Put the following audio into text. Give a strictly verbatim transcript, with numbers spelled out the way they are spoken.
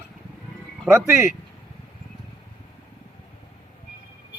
ప్రతి.